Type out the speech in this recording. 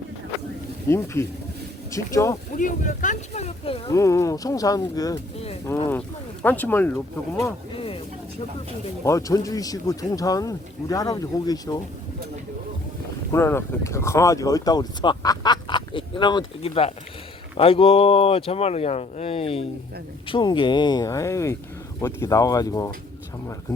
인피. 진짜? 우리 여기 깐치만 옆에요. 응, 성산 게. 예. 응. 깐치말 높여구만. 예. 벽돌. 아, 전주이씨 그 동산 우리 할아버지 거기 계셔. 그러나 그 강아지가 어디다고 그랬어. 이러면 되겠다. 아이고, 참말로 그냥, 에이, 추운 게, 아이, 어떻게 나와가지고, 참말.